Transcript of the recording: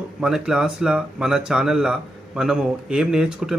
మన క్లాస్లో మన ఛానల్లో మనము ఏం నేర్చుకుంటున్నాం?